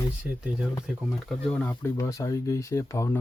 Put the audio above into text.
છે તે જરૂરથી કોમેન્ટ કરજો. અને આપણી બસ આવી ગઈ છે ભાવનગર.